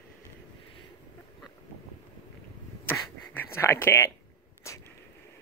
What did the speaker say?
I can't.